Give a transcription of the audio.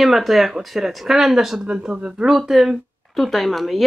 Nie ma to jak otwierać kalendarz adwentowy w lutym. Tutaj mamy